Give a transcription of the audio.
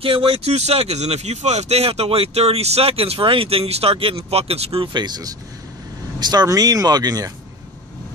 Can't wait 2 seconds. And if they have to wait 30 seconds for anything, you start getting fucking screw faces. You start mean mugging you.